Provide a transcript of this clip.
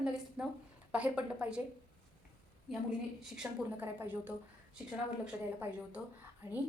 लगेच तिथनं बाहेर पडलं पाहिजे. या मुलीने शिक्षण पूर्ण करायला पाहिजे होतं, शिक्षणावर लक्ष द्यायला पाहिजे होतं आणि.